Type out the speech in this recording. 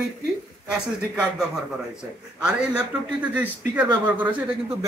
80 SSD card ব্যবহার করা হয়েছে। আর এই ল্যাপটপটিতে যে স্পিকার ব্যবহার করা হয়েছে, এটা কিন্তু।